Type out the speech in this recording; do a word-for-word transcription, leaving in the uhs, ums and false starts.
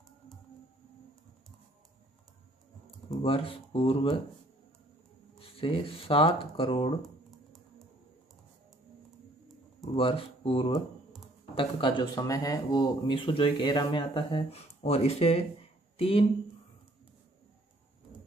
वर्ष पूर्व से सात करोड़ वर्ष पूर्व तक का जो समय है वो मीसोजोइक एरा में आता है। और इसे तीन।